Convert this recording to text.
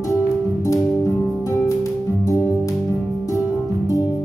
(no speech)